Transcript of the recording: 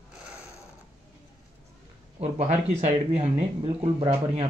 और बाहर की साइड भी हमने बिल्कुल बराबर यहाँ।